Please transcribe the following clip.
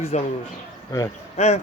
Güzel olur. Evet. En